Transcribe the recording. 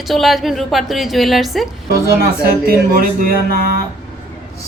চলে আসবেন রূপারতরী জুয়েলার্সে। ওজন আছে 3 ভরি 2 আনা।